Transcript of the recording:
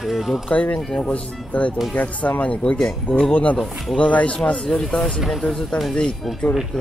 緑化イベントにお越しいただいたお客様にご意見、ご要望などお伺いします。より楽しいイベントにするためにぜひご協力ください。